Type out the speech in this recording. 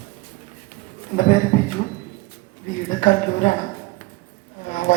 എന്റെ പേര് ബിജു, വീട് കല്ലൂരാണ്.